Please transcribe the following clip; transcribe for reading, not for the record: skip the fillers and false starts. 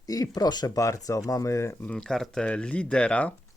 I proszę bardzo, mamy kartę lidera.